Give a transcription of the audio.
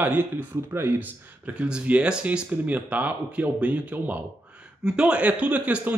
Daria aquele fruto para eles, para que eles viessem a experimentar o que é o bem e o que é o mal. Então é tudo a questão.